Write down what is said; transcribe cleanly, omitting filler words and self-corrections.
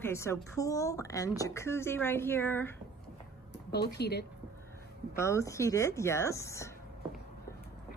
Okay, so pool and jacuzzi right here. Both heated. Both heated, yes.